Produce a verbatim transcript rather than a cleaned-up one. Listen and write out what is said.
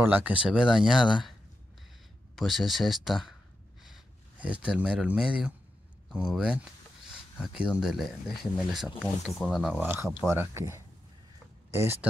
La que se ve dañada, pues es esta. Este el mero el medio, como ven. Aquí donde le, déjenme les apunto con la navaja para que esta.